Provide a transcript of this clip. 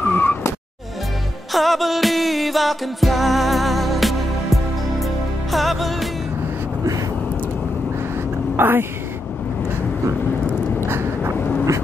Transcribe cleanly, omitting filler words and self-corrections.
I believe I can fly. I believe. Ay.